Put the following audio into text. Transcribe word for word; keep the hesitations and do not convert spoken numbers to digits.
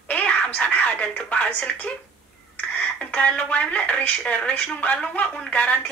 A ሓምሳን ሓደን ትበሃል ስልኪ እንታይ ኣለዋ ይብለ? Rechnung ኣለዋ und Garantie.